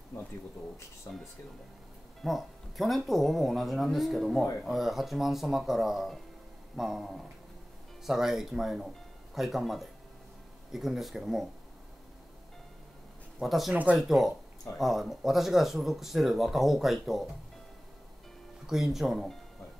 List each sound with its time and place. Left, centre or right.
1.1 s speech: left
2.2 s speech: centre
13.4 s speech: centre
18.7 s speech: centre